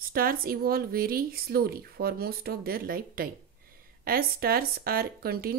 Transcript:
Stars evolve very slowly for most of their lifetime. As stars are continuously